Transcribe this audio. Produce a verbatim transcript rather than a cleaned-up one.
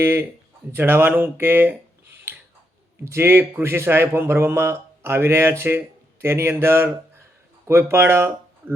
જણાવવાનું કે જે કૃષિ સહાય ફોર્મ ભરવામાં આવી રહ્યા છે તેની અંદર કોઈપણ.